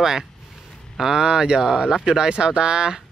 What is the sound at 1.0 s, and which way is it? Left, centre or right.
Speech, centre.